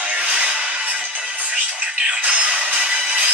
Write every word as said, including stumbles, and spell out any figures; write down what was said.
Then we'll burn the First Order down.